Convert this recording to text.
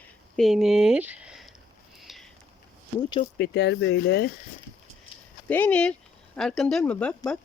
Peynir. Bu çok beter böyle. Peynir. Arkanı dönme, bak bak.